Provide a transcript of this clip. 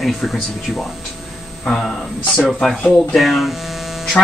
Any frequency that you want. So if I hold down, try